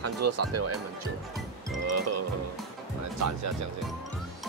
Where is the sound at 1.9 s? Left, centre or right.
Right.